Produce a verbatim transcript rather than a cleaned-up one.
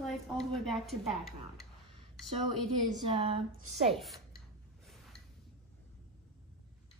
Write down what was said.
Life all the way back to background. So it is uh, safe.